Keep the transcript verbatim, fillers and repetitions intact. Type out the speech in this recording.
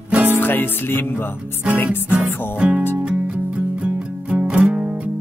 Was freies Leben war, ist längst verformt.